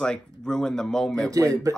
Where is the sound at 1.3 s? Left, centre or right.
Right.